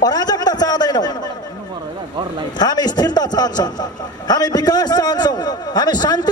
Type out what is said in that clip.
अराजकता चाहँदैनौँ, हामी स्थिरता चाहन्छौँ, हामी विकास चाहन्छौँ, हामी शान्ति।